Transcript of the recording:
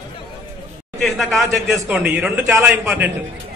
చేసినా కాదా చెక్ చేసుకోండి. ఈ రెండు చాలా ఇంపార్టెంట్.